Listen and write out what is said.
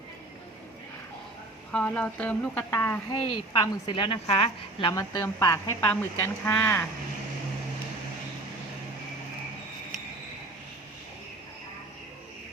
พอเราเติมลูกตาให้ปลาหมึกเสร็จแล้วนะคะ เรามาเติมปากให้ปลาหมึกกันค่ะ